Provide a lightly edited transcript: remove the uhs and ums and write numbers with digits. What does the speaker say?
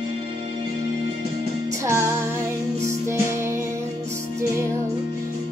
Time stands still.